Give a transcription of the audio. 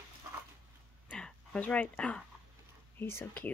I was right. Oh, he's so cute.